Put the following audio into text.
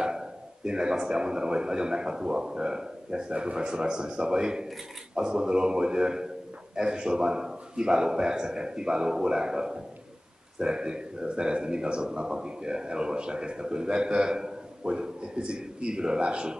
Tényleg azt kell mondanom, hogy nagyon meghatóak Kessler professzor asszony szavai. Azt gondolom, hogy elsősorban kiváló perceket, kiváló órákat szeretnék szerezni mindazoknak, akik elolvassák ezt a könyvet, hogy egy picit kívülről lássuk.